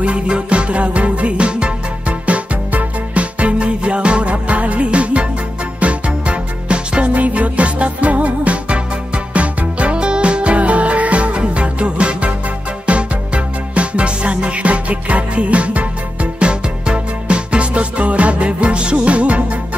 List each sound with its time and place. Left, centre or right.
0.0 s music: right